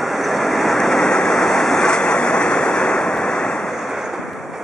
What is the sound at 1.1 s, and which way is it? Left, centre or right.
Waves, left.